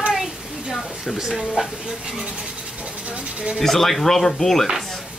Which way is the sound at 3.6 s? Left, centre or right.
Centre.